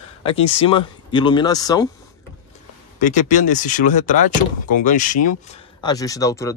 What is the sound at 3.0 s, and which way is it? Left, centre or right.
Speech, left.